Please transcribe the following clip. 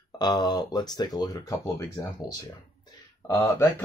Let's take a look at a couple of examples here. That